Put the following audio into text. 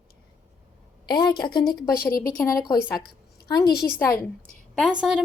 Eğer ki akademik başarıyı bir kenara koysak, hangi işi isterdin? Ben sanırım.